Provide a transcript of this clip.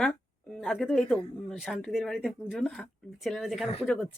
আজকে তো এই তো শান্তিদের বাড়িতে পুজো না, ছেলেরা যেখানে পুজো করছে।